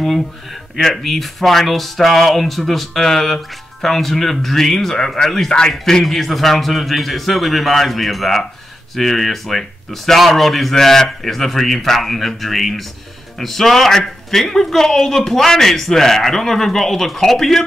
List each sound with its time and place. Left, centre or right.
0.0 s a man's voice: centre
6.0 s a man's voice: centre